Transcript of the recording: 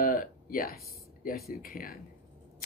Yes. Yes, you can.